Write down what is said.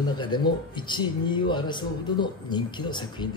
中でも1位2位を争うほどの人気の作品。